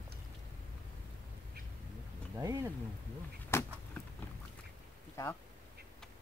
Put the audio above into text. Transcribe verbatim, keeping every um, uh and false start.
Đấy là nhiều thiếu. Sao?